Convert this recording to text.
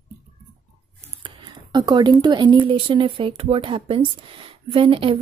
According to annihilation effect, what happens? Whenever